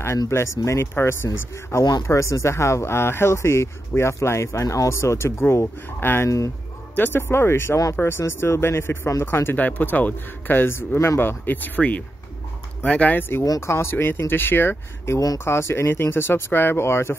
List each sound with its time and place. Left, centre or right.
0.3 s speech: left
9.6 s speech: left
13.6 s speech: left